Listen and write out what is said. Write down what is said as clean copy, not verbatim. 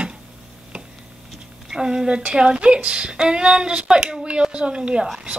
On the tailgates, and then just put your wheels on the wheel axle.